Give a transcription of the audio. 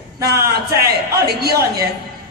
那在2012年。